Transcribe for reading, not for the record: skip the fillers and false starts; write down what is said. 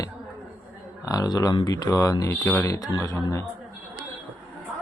আরো চলাম ভিডিও নিতে পারি তোমার সামনে।